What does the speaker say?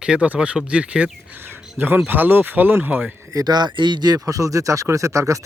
ক্ষেত অথবা সবজির ক্ষেত যখন ভালো ফলন হয়, এটা এই যে ফসল যে চাষ করেছে তার কাছ।